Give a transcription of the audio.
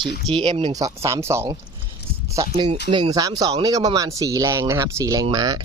GM 132 132 นี่ก็ประมาณ 4 แรงนะครับ 4 แรงม้า